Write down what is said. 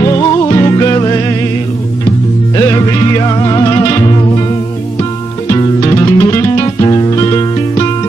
Que debía.